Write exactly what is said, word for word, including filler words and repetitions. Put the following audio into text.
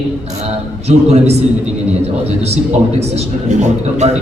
আহ, জোর করে মিছিল মিটিংয়ে নিয়ে যাওয়া, যেহেতু civic politics is political party.